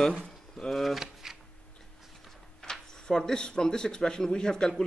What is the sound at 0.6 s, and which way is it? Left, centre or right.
Speech, centre.